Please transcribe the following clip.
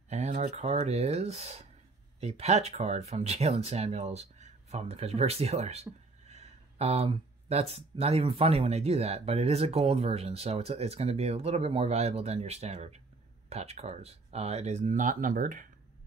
And our card is a patch card from Jaylen Samuels from the Pittsburgh Steelers. That's not even funny when they do that, but it is a gold version, so it's going to be a little bit more valuable than your standard patch cards. It is not numbered.